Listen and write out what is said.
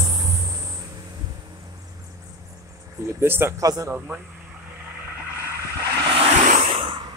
He's a distant cousin of mine.